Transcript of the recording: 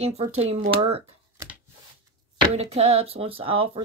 For teamwork. Queen of Cups wants to offer.